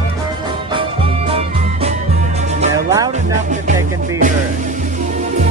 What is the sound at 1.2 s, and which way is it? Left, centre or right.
Music, centre.